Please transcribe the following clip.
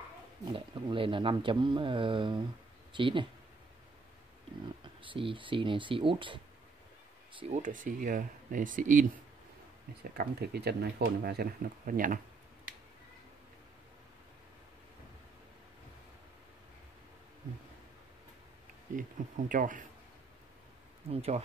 Đấy, nó cũng lên là 5.9 này. C này, C out, C out rồi C đây, C in. Mình sẽ cắm thử cái chân iPhone này vào xem nào, nó có nhận không. In, không cho, không cho.